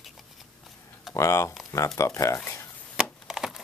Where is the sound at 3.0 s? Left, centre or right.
Centre.